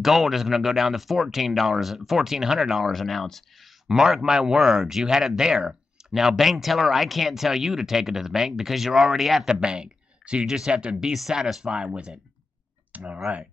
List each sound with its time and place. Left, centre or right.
0.0 s speech: centre
3.9 s speech: centre; by 13.2 s right